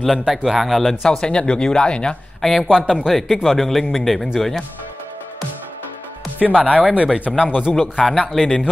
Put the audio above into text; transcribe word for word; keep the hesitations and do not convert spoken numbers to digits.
Lần tại cửa hàng là lần sau sẽ nhận được ưu đãi rồi nhá. Anh em quan tâm có thể kích vào đường link mình để bên dưới nhé. Phiên bản i O S mười bảy chấm năm có dung lượng khá nặng lên đến hơn.